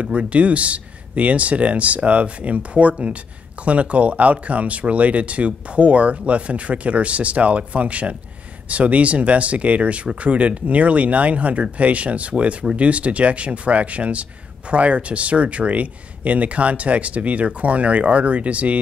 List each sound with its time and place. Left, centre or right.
0.0 s speech: right